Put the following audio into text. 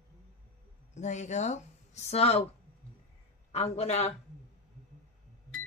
There you go. So I'm gonna